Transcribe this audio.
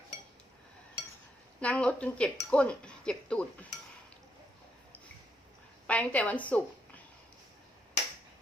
นั่งรถจนเจ็บก้น เจ็บตูด ไปตั้งแต่วันศุกร์